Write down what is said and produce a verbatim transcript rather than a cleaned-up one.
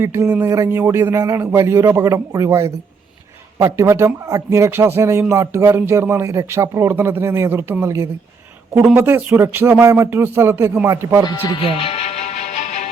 വീട്ടിൽ നിന്ന് ഇറങ്ങി ഓടിയതിനാലാണ് വലിയൊരു അപകടം ഒഴിവായത്. പട്ടിമറ്റം അഗ്നിരക്ഷാസേനയും നാട്ടുകാരും ചേർന്നാണ് രക്ഷാപ്രവർത്തനത്തിന് നേതൃത്വം നൽകിയത്. കുടുംബത്തെ സുരക്ഷിതമായ മറ്റൊരു സ്ഥലത്തേക്ക് മാറ്റിപ്പാർപ്പിച്ചിരിക്കുകയാണ്.